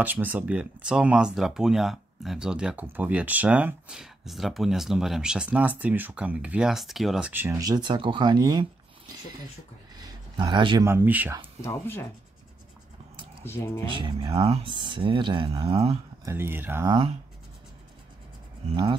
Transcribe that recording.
Zobaczmy sobie, co ma zdrapunia w zodiaku powietrze. Zdrapunia z numerem 16. I szukamy gwiazdki oraz księżyca, kochani. Szukaj, szukaj. Na razie mam misia. Dobrze. Ziemia. Ziemia, syrena, lira. Na